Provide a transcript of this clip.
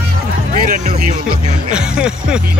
Peter knew he was looking in there. He